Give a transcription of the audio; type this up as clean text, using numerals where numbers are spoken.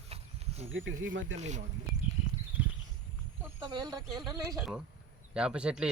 గిట్టు ఈ మధ్యలో నిలవడము. మొత్తం ఏళ్ళకి. వేప చెట్లు.